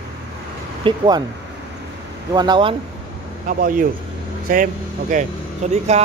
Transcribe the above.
Pick one. You want that one? How about you? Same? Okay. สวัสดีครับ.